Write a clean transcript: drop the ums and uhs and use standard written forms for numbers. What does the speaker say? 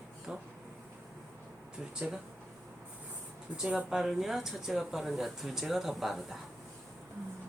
또 둘째가 빠르냐, 첫째가 빠르냐, 둘째가 더 빠르다.